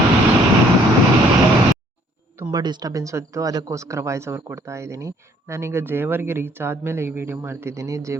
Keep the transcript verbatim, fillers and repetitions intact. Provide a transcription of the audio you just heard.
ತುಂಬ ಡಿಸ್ಟರ್ಬೆನ್ಸ್ ಇತ್ತು, ಅದಕ್ಕೋಸ್ಕರ ವಾಯ್ಸ್ ಓವರ್ ಕೊಡ್ತಾ ಇದ್ದೀನಿ. ನಾನೀಗ ಜೇವರ್ಗೆ ರೀಚ್ ಆದಮೇಲೆ ಈ ವಿಡಿಯೋ ಮಾಡ್ತಿದ್ದೀನಿ. ಜೇ.